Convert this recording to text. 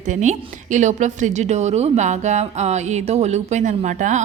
ఈ లోపల fridge door బాగా ఏదో ఒలిగిపోయిందనమాట.